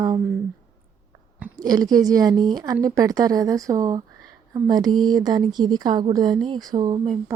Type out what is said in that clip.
LKG అని అన్నీ పెడతారు కదా. సో మరి దానికి ఇది కాకూడదని సో మేము.